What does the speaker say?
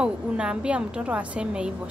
Unaambia mtoto aseme hivyo.